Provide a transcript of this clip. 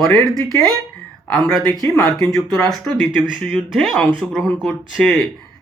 পরের দিকে আমরা দেখি মার্কিন যুক্তরাষ্ট্র দ্বিতীয় বিশ্বযুদ্ধে অংশগ্রহণ করছে।